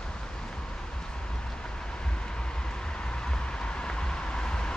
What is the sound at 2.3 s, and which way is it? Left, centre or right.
Vehicle, left.